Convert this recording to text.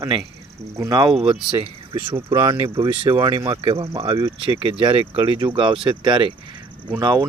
અને ગુનાઓ વધશે. વિષ્ણુ પુરાણની ભવિષ્યવાણીમાં કહેવામાં આવ્યું છે કે જ્યારે કળિયુગ આવશે ત્યારે ગુનાઓની.